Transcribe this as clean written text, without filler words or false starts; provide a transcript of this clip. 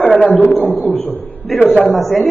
Ganando un concurso de los almacenes.